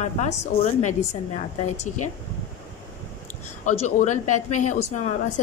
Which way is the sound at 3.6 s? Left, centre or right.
Left.